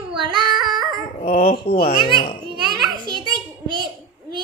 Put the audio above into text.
我啦。哦，你那边写的没。